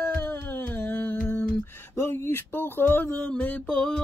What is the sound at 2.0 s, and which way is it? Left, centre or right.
Speech, left.